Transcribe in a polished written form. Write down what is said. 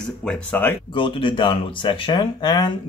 Website, go to the download section and